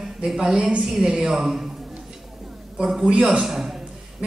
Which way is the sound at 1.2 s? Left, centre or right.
Centre.